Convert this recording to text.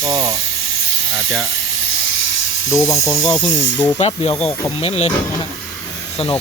ก็ อาจจะ ดูบางคนก็เพิ่งดูแป๊บเดียวก็คอมเมนต์เลยนะฮะ สนุก